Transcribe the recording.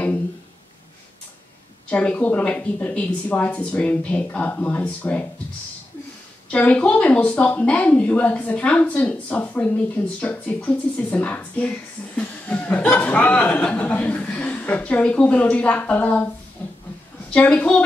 Jeremy Corbyn will make people at BBC Writers' Room pick up my script. Jeremy Corbyn will stop men who work as accountants offering me constructive criticism at gigs. Jeremy Corbyn will do that for love. Jeremy Corbyn.